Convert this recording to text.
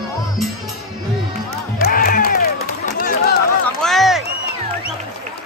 ¡Vamos, Samuel!